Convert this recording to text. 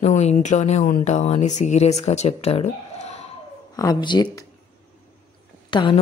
నువ్వు ఇంట్లోనే ఉంటావు అని సీరియస్గా చెప్తాడు అభిజిత్. తను.